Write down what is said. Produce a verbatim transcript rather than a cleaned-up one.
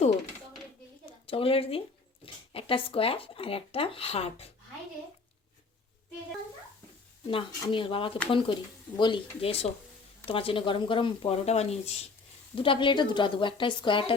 তো চকলেট দিয়ে একটা স্কোয়ার আর একটা হার্ট। না, আমি ওর বাবাকে ফোন করি, বলি যে এসো, তোমার জন্য গরম গরম পরোটা বানিয়েছি। দুটা প্লেটে দুটা দেবো, একটা স্কোয়ারটা।